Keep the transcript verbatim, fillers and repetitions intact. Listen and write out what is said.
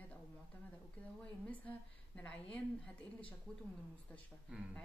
أو معتمدة أو كده، هو يلمسها ان العيان هتقل شكوته من المستشفى. مم.